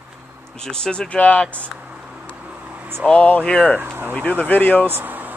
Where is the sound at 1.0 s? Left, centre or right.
Left.